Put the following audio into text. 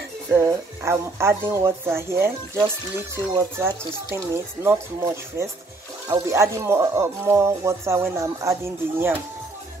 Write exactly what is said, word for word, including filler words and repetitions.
So I'm adding water here, just little water to steam it, not much first. I'll be adding more, uh, more water when I'm adding the yam.